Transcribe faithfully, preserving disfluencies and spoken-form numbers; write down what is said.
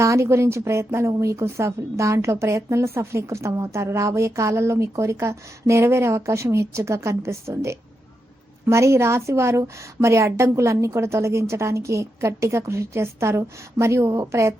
దాని గురించి ప్రయత్నాలు మీకు సఫ దాంట్లో ప్రయత్నాలు సఫలీకృతం అవుతారు. రాబోయే కాలంలో మీ కోరిక నెరవేరే అవకాశం హెచ్చుగా కనిపిస్తుంది. మరి ఈ రాశి వారు మరి అడ్డంకులన్నీ కూడా తొలగించడానికి గట్టిగా కృషి చేస్తారు మరియు ప్రయత్నం.